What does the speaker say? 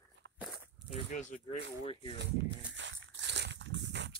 There goes the great war hero, man.